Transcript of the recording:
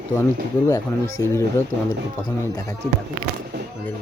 তো আমি কী করবো এখন, আমি সেই ভিডিওটাও তোমাদেরকে প্রথমে দেখাচ্ছি। দেখো তোমাদের।